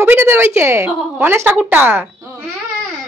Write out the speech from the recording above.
ছবিটাতে রয়েছে গণেশ ঠাকুরটা। হ্যাঁ।